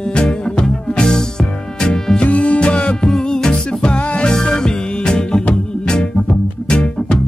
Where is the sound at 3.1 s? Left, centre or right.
Centre.